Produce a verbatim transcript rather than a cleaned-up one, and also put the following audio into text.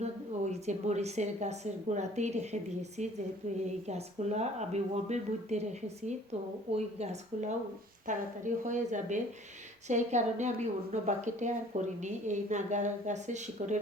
ওই যে মরিচের গাছের গোড়াতেই রেখে দিয়েছি, যেহেতু এই গাছগুলো আমি ওয়ামের মধ্যে রেখেছি, তো ওই গাছগুলাও তাড়াতাড়ি হয়ে যাবে, সেই কারণে আমি অন্য বাকেটে আর করিনি। এই নাগা গাছের শিকড়ের।